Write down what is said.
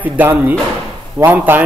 Данни, one time.